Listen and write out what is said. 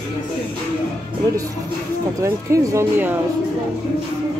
Au lieu de 95, ils ont mis à 70.